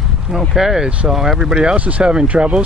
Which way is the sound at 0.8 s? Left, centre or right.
Right.